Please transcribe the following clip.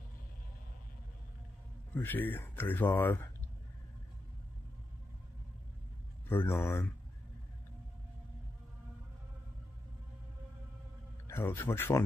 Let me see, 35, 39. Had too much fun.